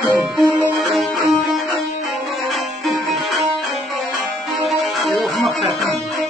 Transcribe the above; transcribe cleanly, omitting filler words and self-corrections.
Elə oxumaq çətindir.